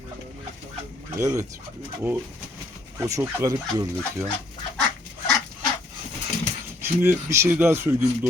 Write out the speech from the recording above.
Evet, o çok garip bir ördek ya. Şimdi bir şey daha söyleyeyim.